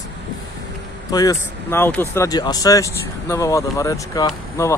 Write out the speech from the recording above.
To jest na autostradzie A6, nowa ładowareczka, nowa.